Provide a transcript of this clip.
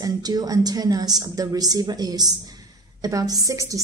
And dual antennas of the receiver is about 60.